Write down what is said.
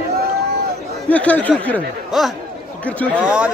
يا كان شو الكلام؟ ها؟ قلت.